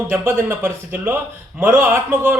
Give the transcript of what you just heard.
దెబ్బతిన్న పరిస్థితుల్లో మరో ఆత్మగౌరవ.